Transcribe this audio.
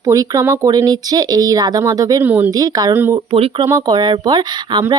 পরিক্রমা করে নিচ্ছে এই রাধা মাধবের মন্দির, কারণ পরিক্রমা করার পর আমরা।